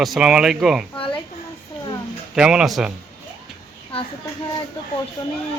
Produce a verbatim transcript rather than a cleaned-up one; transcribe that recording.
আসসালামু আলাইকুম। ওয়ালাইকুম আসসালাম। কেমন আছেন? আচ্ছা তো হ্যাঁ, একটু কষ্ট নিয়ে।